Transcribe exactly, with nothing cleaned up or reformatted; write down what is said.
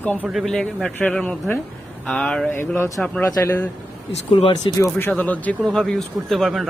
Comfortable ম্যাটেরিয়ালের মধ্যে। আর এগুলো হচ্ছে আপনারা চাইলে school, varsity, office, আদালত যে কোনোভাবে ইউজ করতে পারবেন।